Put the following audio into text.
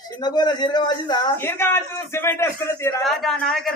చిన్న గోల చీరగా వాసిందా? చీరగా వాసింది, సిమెంట్ వేసుకున్న తీరా. నా దగ్గర.